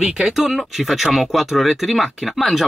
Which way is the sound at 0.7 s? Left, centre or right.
Centre.